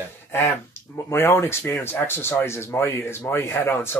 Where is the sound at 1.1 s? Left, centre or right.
Left.